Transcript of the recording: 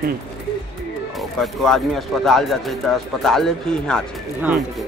और कतको आदमी अस्पताल जाथे तो अस्पताल ले भी यहाँ आथे।